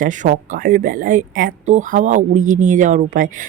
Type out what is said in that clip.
সকালবেলায় এত হাওয়া উড়িয়ে নিয়ে যাওয়ার উপায়।